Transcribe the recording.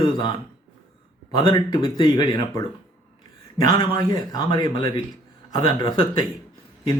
தான் 18 வித்தைகள் எனப்படும். ஞானமாகிய தாமரை மலரில் அதன் ரசத்தை இந்த